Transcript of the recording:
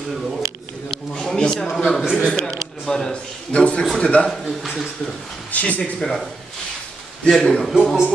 Comisia treacă întrebarea asta. De au trecute, da? Și se expirat. Termenul.